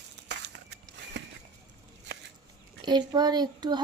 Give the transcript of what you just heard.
এরপর একটু।